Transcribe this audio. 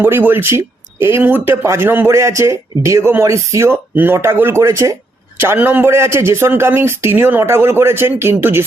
নম্বরই বলছি। এই মুহূর্তে 5 নম্বরে আছে ডিয়েগো মরিসিও, 9টা গোল করেছে। 4 নম্বরে আছে জেসন কামিংস, তিনিও 9টা গোল করেছেন, কিন্তু।